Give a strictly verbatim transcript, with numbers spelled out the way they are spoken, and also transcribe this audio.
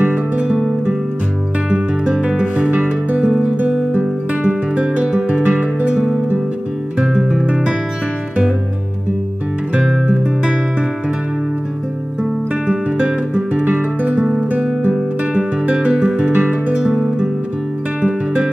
(no speech)